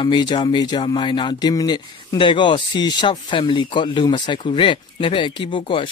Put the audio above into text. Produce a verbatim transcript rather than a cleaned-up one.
Major major minor diminished แต่ก็ C sharp family ก็ลืมมาใส่คูเร่ในเพคีย์บอร์ดก็。